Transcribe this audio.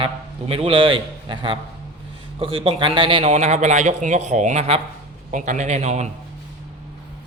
ดูไม่รู้เลยนะครับ ก็คือป้องกันได้แน่นอนนะครับ เวลายกของนะครับ ป้องกันได้แน่นอน